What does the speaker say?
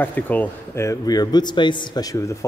Practical rear boot space, especially with the